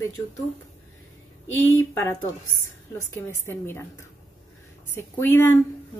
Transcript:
De YouTube y para todos los que me estén mirando. Se cuidan.